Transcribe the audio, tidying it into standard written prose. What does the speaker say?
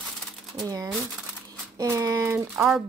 Ayan. And our